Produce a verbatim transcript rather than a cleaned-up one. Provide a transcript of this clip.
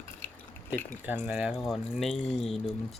ติดกันแล้วทุกคน นี่ดูมัน